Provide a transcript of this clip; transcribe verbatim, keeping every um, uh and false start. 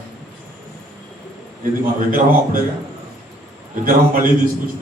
ఇది మన విగ్రహం అప్పుడేగా విగ్రహం మళ్ళీ తీసుకొచ్చి.